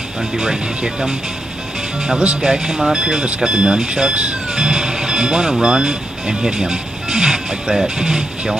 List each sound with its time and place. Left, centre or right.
0.4 s speech: centre
2.4 s speech: centre
4.1 s speech: right
4.6 s speech: centre